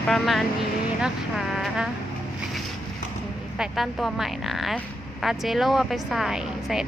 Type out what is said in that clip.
ประมาณนี้นะคะ นี่ไททันตัวใหม่นะปาเจโร่เอาไปใส่ใส่